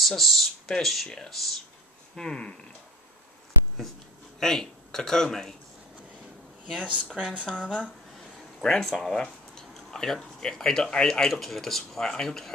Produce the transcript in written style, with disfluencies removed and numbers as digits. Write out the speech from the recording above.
Suspicious. Hey, Kakome. Yes, Grandfather? Grandfather? I don't this. I don't.